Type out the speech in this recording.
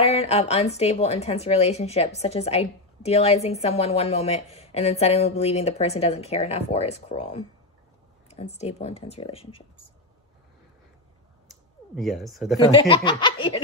Pattern of unstable, intense relationships, such as idealizing someone one moment and then suddenly believing the person doesn't care enough or is cruel. Unstable, intense relationships. Yes, so definitely.